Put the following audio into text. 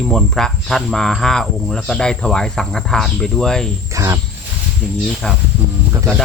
มนต์พระท่านมา5 องค์ แล้วก็ได้ถวายสังฆทานไปด้วย ครับ อย่างนี้ครับ อืม แล้วก็